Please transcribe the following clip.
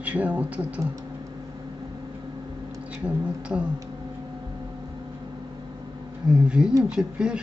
Чем вот это? Чем это? Видим теперь.